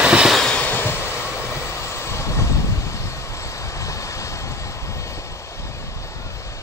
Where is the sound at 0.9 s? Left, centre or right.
Left.